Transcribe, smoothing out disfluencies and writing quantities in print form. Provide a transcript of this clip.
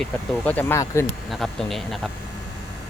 ปิดประตูก็จะมากขึ้นนะครับ ตรงนี้นะครับ